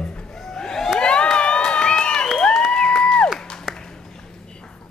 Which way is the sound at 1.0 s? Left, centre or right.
Left.